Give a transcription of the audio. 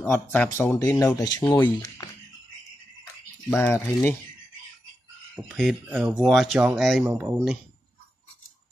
អត់សាបសូន្យទេនៅតែឈ្ងុយបាទហើយនេះប្រភេទវល្លិចងឯងបងប្អូននេះ។